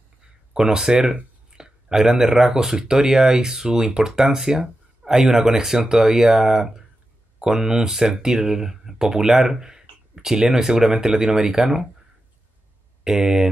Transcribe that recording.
Conocer a grandes rasgos su historia y su importancia. Hay una conexión todavía con un sentir popular chileno y seguramente latinoamericano.